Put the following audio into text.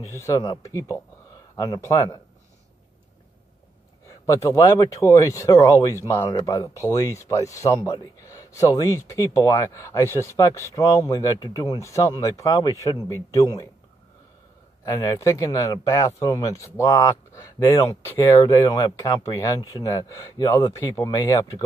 Just not enough people on the planet. But the laboratories are always monitored by the police, by somebody. So these people, I suspect strongly that they're doing something they probably shouldn't be doing. And they're thinking that a bathroom, it's locked. They don't care. They don't have comprehension that, you know, other people may have to go.